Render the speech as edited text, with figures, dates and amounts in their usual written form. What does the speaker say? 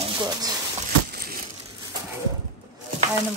Gut. Einem.